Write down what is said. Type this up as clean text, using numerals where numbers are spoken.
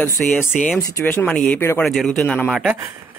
Same situation మన ఏపీలో కూడా జరుగుతుంది అన్నమాట.